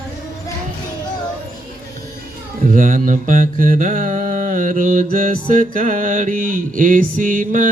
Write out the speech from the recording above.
रानपाखरा रोज सकाळी एसी.